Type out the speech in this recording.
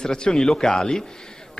Amministrazioni locali.